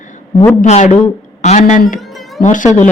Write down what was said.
ముర్బాడు, Anand, మోర్సదుల.